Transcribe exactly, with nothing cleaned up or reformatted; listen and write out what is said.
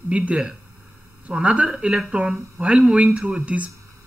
be there. So another electron, while moving through this